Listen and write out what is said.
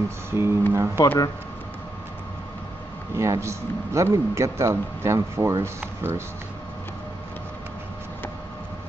Seen. Fodder. Yeah, just let me get that damn forest first.